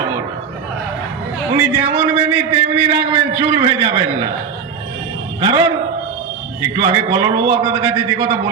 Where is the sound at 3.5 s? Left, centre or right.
Centre.